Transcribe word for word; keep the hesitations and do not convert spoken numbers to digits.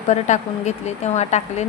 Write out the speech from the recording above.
टाकून घेतले तेव्हा टाकले.